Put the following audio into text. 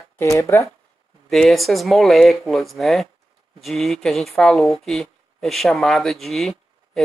Quebra dessas moléculas, né? De que a gente falou que é chamada de